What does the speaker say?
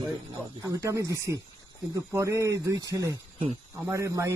ওইটা আমি দিছি, কিন্তু পরে এই দুই ছেলে আমার মাই।